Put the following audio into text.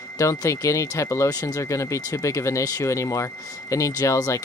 Don't think any type of lotions are going to be too big of an issue anymore. Any gels like